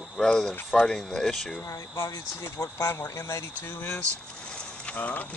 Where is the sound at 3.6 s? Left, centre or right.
Left.